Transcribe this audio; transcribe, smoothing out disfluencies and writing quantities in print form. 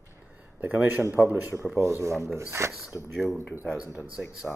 The Commission published a proposal on the 6th of June 2006.